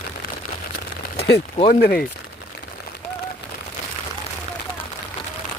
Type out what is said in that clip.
कोण रे?